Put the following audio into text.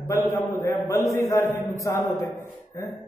बल कम हो जाए, बल से सारे नुकसान होते हैं।